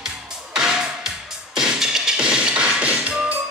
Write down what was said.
(no speech)